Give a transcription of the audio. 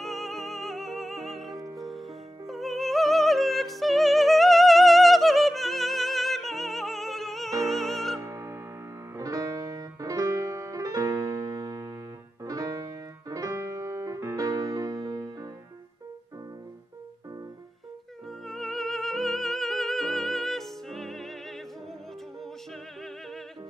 À l'excès de mes malheurs. Laissez-vous toucher.